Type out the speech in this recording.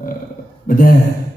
Bâdâ.